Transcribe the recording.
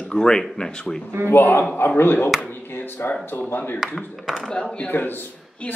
Great next week. Well, I'm really hoping he can't start until Monday or Tuesday. Well, you know, Because he and